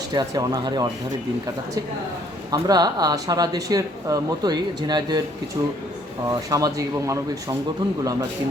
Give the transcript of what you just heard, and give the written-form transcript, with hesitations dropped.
আছে, অনাহারে অর্ধাহারে দিন কাটাচ্ছে। আমরা সারা দেশের মতোই ঝিনাইদহের কিছু সামাজিক এবং মানবিক সংগঠনগুলো আমরা 3